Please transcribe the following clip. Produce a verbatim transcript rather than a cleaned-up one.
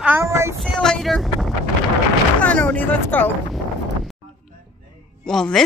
All right, see you later. Come on, Odie, let's go. Well, this